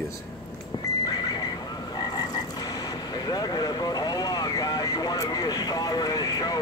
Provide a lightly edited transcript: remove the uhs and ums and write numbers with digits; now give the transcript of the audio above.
Exactly. Hold on, guys. You want to be a star in the show?